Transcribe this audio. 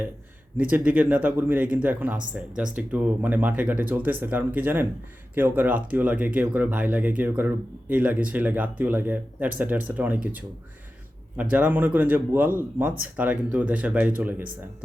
নিচের দিকের নেতাকর্মীরাই কিন্তু এখন আছে, জাস্ট একটু মানে মাঠে ঘাটে চলতেছে। কারণ কি জানেন, কেউ কারোর আত্মীয় লাগে, কেউ কারোর ভাই লাগে, কেউ কারোর এই লাগে সেই লাগে, আত্মীয় লাগে, এটসেট্রা এটসেট্রা অনেক কিছু। আর যারা মনে করেন যে বোয়াল মাছ, তারা কিন্তু দেশের বাইরে চলে গেছে।